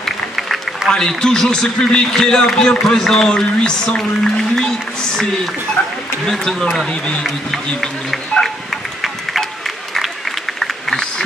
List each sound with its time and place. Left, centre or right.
0.0 s applause: centre
0.9 s a man's voice: centre
5.8 s speech: left
6.2 s a man's voice: centre
7.2 s speech: centre
9.0 s a sound: centre
10.6 s a sound: centre